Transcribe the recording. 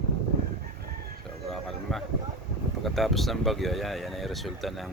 Sobra kalma. Pagkatapos ng bagyo, yan ay resulta ng